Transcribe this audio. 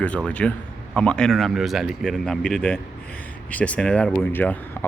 Göz alıcı. Ama en önemli özelliklerinden biri de işte seneler boyunca.